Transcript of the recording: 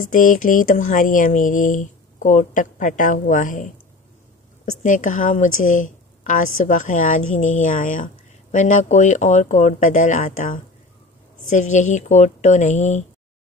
देख ली तुम्हारी अमीरी, कोट तक फटा हुआ है। उसने कहा, मुझे आज सुबह ख़याल ही नहीं आया, वरना कोई और कोट बदल आता। सिर्फ यही कोट तो नहीं।